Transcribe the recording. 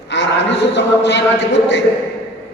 আর আনিসুজ্জামান সাহেব ইতিমধ্যে।